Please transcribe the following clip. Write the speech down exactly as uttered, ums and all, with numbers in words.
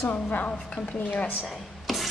Valve Company U S A.